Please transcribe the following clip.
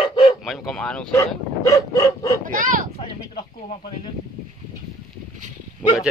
មិញកុំអានោះស៊ីទៅ សាច់មិនទៅដោះគោមកប៉ុណ្ណេះ។ មើល។